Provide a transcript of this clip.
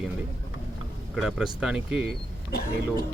ఇక్కడ ప్రస్తుతానికి నీళ్ళు.